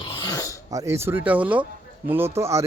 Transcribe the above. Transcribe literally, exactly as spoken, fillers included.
আর এই ছুরিটা হলো মূলত আর।